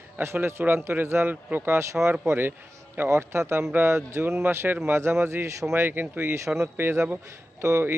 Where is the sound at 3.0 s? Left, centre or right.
Right.